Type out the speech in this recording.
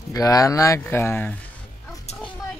गाना कहाँ है?